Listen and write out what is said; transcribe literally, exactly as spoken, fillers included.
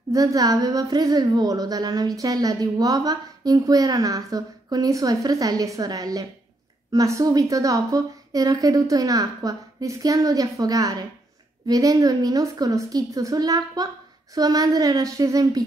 Zazà aveva preso il volo dalla navicella di uova in cui era nato con i suoi fratelli e sorelle, ma subito dopo era caduto in acqua, rischiando di affogare. Vedendo il minuscolo schizzo sull'acqua, sua madre era scesa in